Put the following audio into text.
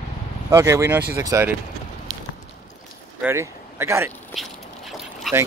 Okay, we know she's excited. Ready? I got it. Thank